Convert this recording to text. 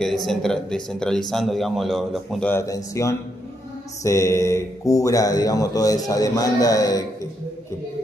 Descentralizando, digamos, los puntos de atención, se cubra, digamos, toda esa demanda que